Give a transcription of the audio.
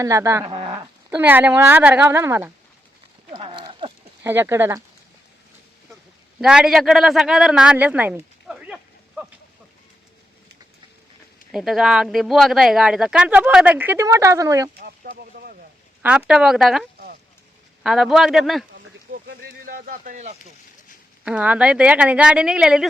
म्हणलं आता तुम्ही आल्यामुळे आधार गावला ना मला. ह्याच्या कडेला, गाडीच्या कडेला सकाळ धरून आणलेच नाही मी. इथं का अगदी बुवागदा आहे गाडीचा. कांचा बुवागदा किती मोठा असेल वय? आपटा बोगदा का? आता बुवागद्यात ना. म्हणजे कोकण रेल्वेला जाताना लागतो. हा, आता इथं एखादी गाडी निघलेली.